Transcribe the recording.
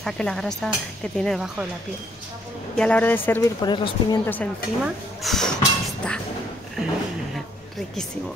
Saque la grasa que tiene debajo de la piel. Y a la hora de servir, poner los pimientos encima. Está riquísimo.